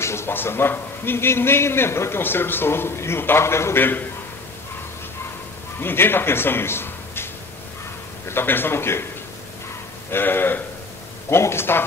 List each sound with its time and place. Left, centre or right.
0.0 s a man's voice: left
5.8 s a man's voice: left
8.3 s a man's voice: left
10.1 s a man's voice: left